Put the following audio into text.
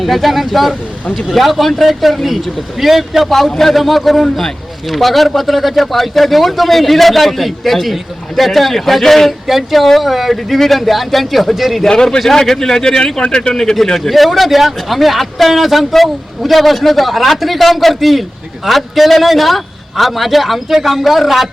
त्याच्यानंतर ज्या कॉन्ट्रॅक्टरनी पीएफच्या पावत्या जमा करून पगार पत्रकाच्या पावत्या देऊन तुम्ही बिलं काढली त्याची, त्यांचे डिव्हिडंड द्या आणि त्यांची हजेरी द्या. नगर परिषदेने घेतलेली हजेरी आणि कॉन्ट्रॅक्टरने घेतलेली हजेरी. एवढं द्या. आम्ही आत्ता यांना सांगतो, उद्यापासून रात्री काम करतील. आज केलं नाही ना, माझे आमचे कामगार रात्री.